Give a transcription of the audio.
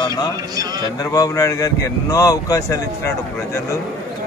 చంద్రబాబు నాయుడు గారికి ఎన్నో అవకాశాలు ఇచ్చినాడు ప్రజలు.